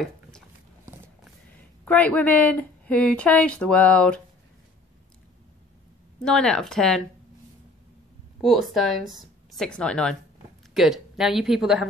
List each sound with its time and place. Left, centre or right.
1.9 s speech: centre
6.2 s speech: centre
8.4 s speech: centre